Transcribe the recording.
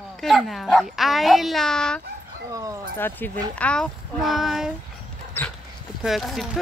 Genau, die Ayla. Dotti will auch mal. Pötzi.